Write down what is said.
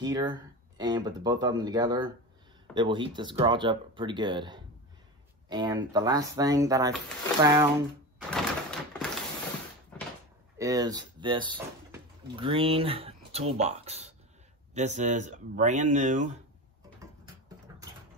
Heater, and put the both of them together, they will heat this garage up pretty good. And the last thing that I found is this green toolbox. This is brand new.